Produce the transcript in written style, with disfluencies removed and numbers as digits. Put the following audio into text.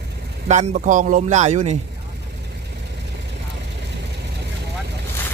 ดันประคองลมได้อยู่นี่